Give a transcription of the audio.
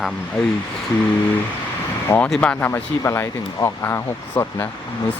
ทำเอ้ยคือ อ๋อที่บ้านทำอาชีพอะไรถึงออก R6 สดนะมือ